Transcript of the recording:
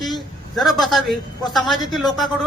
जरब बसावी व समाजातील लोकांकडून.